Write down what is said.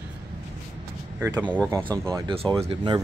Every time I work on something like this, I always get nervous.